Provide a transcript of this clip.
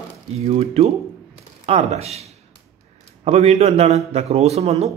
U2 R dash. അപ്പോൾ വീണ്ടും എന്താണ്? ദ ക്രോസും വന്നു.